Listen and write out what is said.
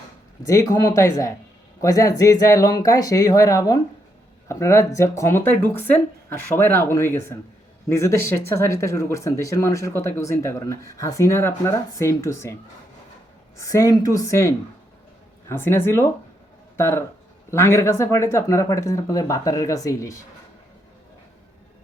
যেই ক্ষমতায় যায়, কয় যায়, যে যায় লঙ্কায় সেই হয় রাবণ। আপনারা যে ক্ষমতায় ঢুকছেন আর সবাই রাবণ হয়ে গেছেন, নিজেদের স্বেচ্ছাচারিতা শুরু করছেন, দেশের মানুষের কথা কেউ চিন্তা করে না। হাসিনার আপনারা same to same, same to same. Hasina ছিল তার লাঙ্গের কাছে পাঠাইতে, আপনারা পাঠাইতেছেন আপনাদের বাতারের কাছে ইলিশ।